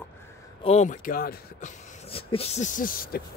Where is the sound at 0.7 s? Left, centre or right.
Left.